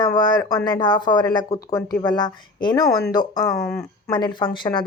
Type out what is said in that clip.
Hour, 1.5 hour ಎಲ್ಲ ಕೂತ್ಕೊತೀವಲ್ಲ, ಏನೋ ಒಂದು ಮನೇಲಿ ಫಂಕ್ಷನ್.